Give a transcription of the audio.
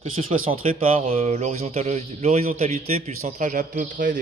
Que ce soit centré par l'horizontalité puis le centrage à peu près.